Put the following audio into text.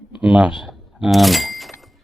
Mana.